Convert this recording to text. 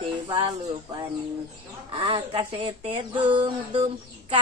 ভালো পানি, আকাশেতে দুম দুম।